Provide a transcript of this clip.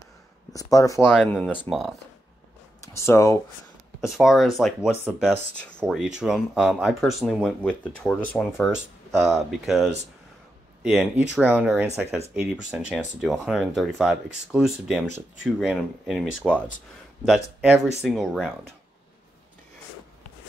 This butterfly, and then this moth. So as far as like what's the best for each of them, I personally went with the tortoise one first because in each round our insect has 80% chance to do 135 exclusive damage to two random enemy squads. That's every single round.